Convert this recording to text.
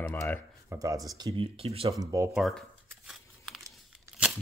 Of my thoughts is keep yourself in the ballpark.